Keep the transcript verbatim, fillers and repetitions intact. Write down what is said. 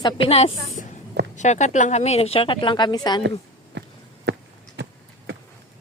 Sa Pinas. Shortcut lang kami. Nag-shortcut lang kami sa ano.